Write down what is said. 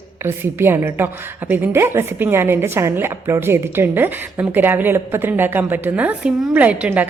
റെസിപ്പിയാണ് കേട്ടോ. അപ്പോൾ ഇതിന്റെ റെസിപ്പി ഞാൻ എന്റെ ചാനലിൽ അപ്ലോഡ് ചെയ്തിട്ടുണ്ട്. നമുക്ക് രാവിലെ എളുപ്പത്തിൽ ഉണ്ടാക്കാൻ പറ്റുന്ന സിമ്പിളായിട്ട് ഉണ്ടാക്കാൻ